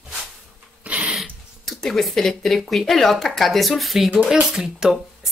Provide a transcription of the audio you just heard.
Tutte queste lettere qui e le ho attaccate sul frigo e ho scritto.